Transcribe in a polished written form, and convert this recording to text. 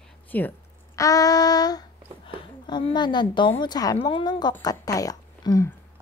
슈, 아, 엄마 나 너무 잘 먹는 것 같아요. 응.